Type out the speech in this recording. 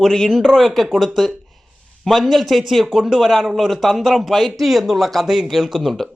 ഒരു ഇൻട്രോയൊക്കെ കൊടുത്ത് മഞ്ഞൾ ചേച്ചിയെ കൊണ്ടുവരാനുള്ള ഒരു തന്ത്രം പയറ്റി എന്നുള്ള കഥയും കേൾക്കുന്നുണ്ട്.